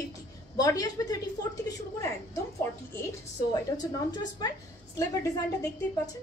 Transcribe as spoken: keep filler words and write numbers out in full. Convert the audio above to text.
Body আসবে thirty four থেকে শুরু করে একদম forty eight. So এটা হচ্ছে নন ট্রান্সপারেন্ট, স্লিভের ডিজাইনটা দেখতেই পাচ্ছেন।